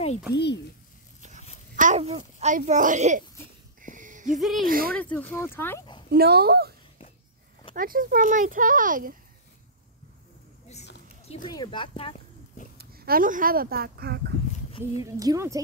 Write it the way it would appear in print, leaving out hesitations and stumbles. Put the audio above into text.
ID. I brought it. You didn't notice the whole time? No. I just brought my tag. Just keep it in your backpack. I don't have a backpack. You don't take.